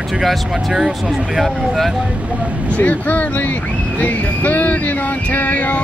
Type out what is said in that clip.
Two guys from Ontario, so I was really happy with that. So you're currently the third in Ontario.